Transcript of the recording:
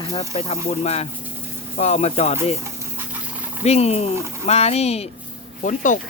ครับไปทำบุญมา ก็เอามาจอดนี่ วิ่งมานี่ฝนตก